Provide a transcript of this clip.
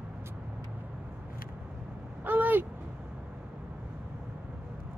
I'm like,